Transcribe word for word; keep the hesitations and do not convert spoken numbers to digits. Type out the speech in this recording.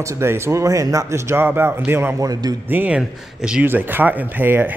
Today. So we're going ahead and knock this job out, and then what I'm gonna do then is use a cotton pad.